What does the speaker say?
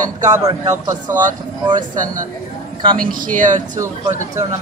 And Gabor helped us a lot, of course, and coming here too for the tournament.